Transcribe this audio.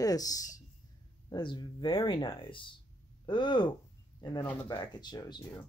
This. That is very nice. Ooh. And then on the back it shows you.